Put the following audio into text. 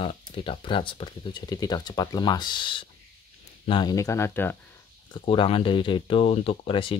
Tidak berat seperti itu, jadi tidak cepat lemas. Nah, ini kan ada kekurangan dari Daedo untuk resin.